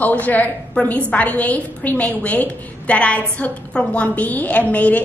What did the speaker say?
Closure Burmese Body Wave pre-made wig that I took from 1B and made it.